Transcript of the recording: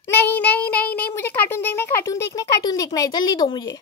नहीं नहीं नहीं नहीं, मुझे कार्टून देखना है, कार्टून देखना है, कार्टून देखना है, जल्दी दो मुझे।